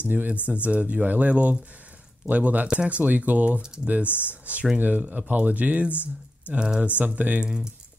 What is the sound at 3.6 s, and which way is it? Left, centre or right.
Speech, centre.